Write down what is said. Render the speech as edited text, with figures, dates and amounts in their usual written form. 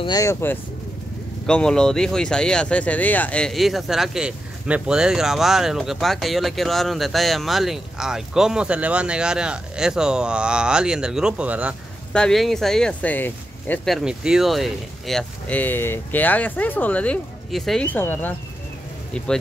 Ellos, pues, como lo dijo Isaías ese día, Isa, ¿será que me podés grabar? Lo que pasa es que yo le quiero dar un detalle a Marlin. Ay, ¿cómo se le va a negar eso a alguien del grupo, verdad? Está bien, Isaías, es permitido que hagas eso, le digo. Y se hizo, ¿verdad? Y pues.